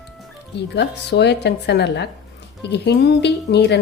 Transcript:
ಈಗ ಸೋಯಾ ಚಂಕ್ಸನ್ನೆಲ್ಲ ಹೀಗೆ ಹಿಂಡಿ ನೀರನ್ನು.